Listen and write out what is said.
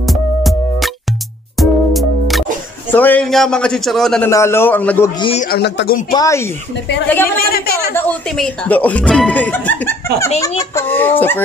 So ngayon nga mga chicharon na nanalo, ang nagwagi, ang nagtagumpay. Lagyan mo na pera, the ultimate. The ultimate. Mengi po. Sa